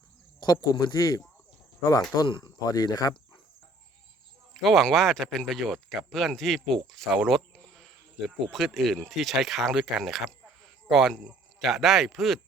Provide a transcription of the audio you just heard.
ควบคุมพื้นที่ ระหว่างต้นพอดีนะครับ ก็หวังว่าจะเป็นประโยชน์กับเพื่อนที่ปลูกเสาวรส หรือปลูกพืชอื่นที่ใช้ค้างด้วยกันนะครับ ก่อนจะได้พืช